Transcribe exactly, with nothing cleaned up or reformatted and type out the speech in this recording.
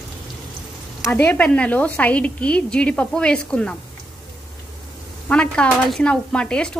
అదే పెన్నెలో సైడ్కి జీడిపప్పు వేసుకుందాం. మనకు కావాల్సిన ఉప్మా టేస్ట్.